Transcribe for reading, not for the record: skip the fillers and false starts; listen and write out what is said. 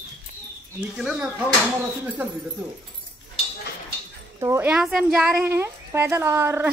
निकले ना खाओ हमारा रस्सी में चल भी तो। तो यहाँ से हम जा रहे हैं पैदल और।